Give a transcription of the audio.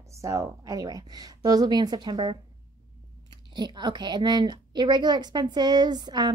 So anyway, those will be in September. Okay, and then irregular expenses.